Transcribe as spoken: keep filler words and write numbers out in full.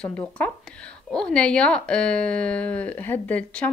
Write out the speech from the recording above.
صندوقه. وهنايا آه هاد.